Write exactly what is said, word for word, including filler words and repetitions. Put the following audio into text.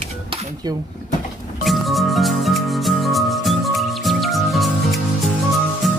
Thank you.